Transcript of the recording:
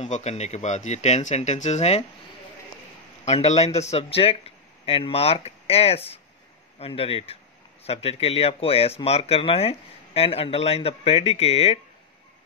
Homework करने के बाद ये 10 सेंटेंसेस हैं। Underline the subject and mark S under it. Subject के लिए आपको एस मार्क करना है and underline the predicate.